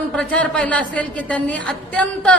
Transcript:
प्रचार पाहिला असेल की त्यांनी अत्यंत.